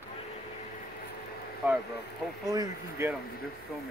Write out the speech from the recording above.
Alright, bro. Hopefully we can get them, dude. They're filming.